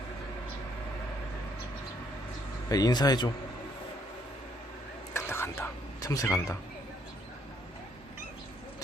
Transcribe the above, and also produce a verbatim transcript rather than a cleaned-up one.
인사해줘. 간다 간다. 참새 간다.